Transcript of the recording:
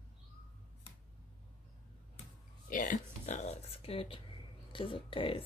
Yeah, that looks good because it goes.